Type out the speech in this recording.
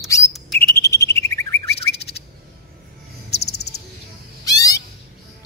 (no speech)